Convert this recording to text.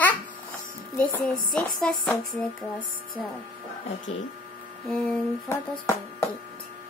This is 6 plus 6 equals 12. Okay. And 4 plus 4, 8.